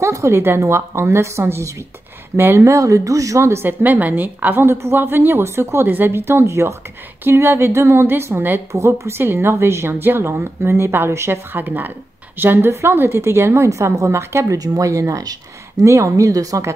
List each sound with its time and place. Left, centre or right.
0.0 s a woman's voice: right